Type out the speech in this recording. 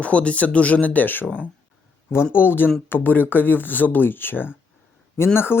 Обходиться дуже недешево. Ван Олдін побуряковів з обличчя. Він нахилився.